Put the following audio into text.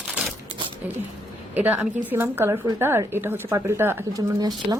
এটা আমি কিনছিলাম কালারফুলটা, আর এটা হচ্ছে পার্পেলটা আখির জন্য নিয়ে আসছিলাম।